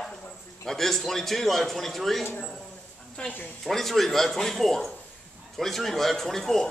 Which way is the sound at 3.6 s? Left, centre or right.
Centre.